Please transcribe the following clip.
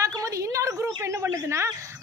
பார்க்கும்போது இன்னொரு குரூப் என்ன பண்ணுதுன்னா,